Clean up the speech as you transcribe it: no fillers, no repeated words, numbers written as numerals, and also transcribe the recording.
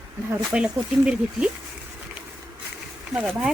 10 रुपयाला कोथिंबीर घेतली. बघा बाहेर.